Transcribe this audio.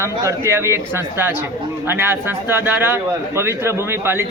કામ કરતી આવી એક સંસ્થા છે અને આ સંસ્થા દ્વારા પવિત્ર ભૂમિ પાલિતાણા.